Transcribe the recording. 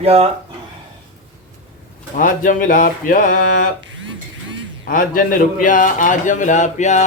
ఆజ్యం విలాప్య ఆజ్యం నిరూప్య ఆజ్యం విలాప్య.